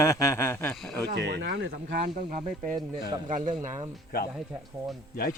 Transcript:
โอเค หัวน้ำเนี่ยสำคัญต้องทำให้เป็นเนี่ย เออ สำคัญเรื่องน้ำ ครับ อย่าให้แฉะโคน อย่าให้